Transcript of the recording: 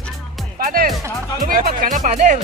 Father, lumipat ka na, Father.